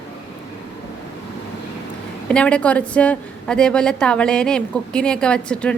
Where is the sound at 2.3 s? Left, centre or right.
Centre.